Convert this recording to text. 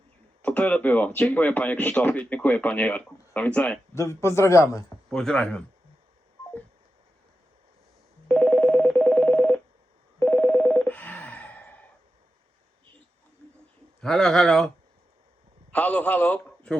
To tyle było. Dziękuję, panie Krzysztofie, i dziękuję, panie Jarku. Do widzenia. Pozdrawiamy. Pozdrawiam. Halo, halo. Halo, halo.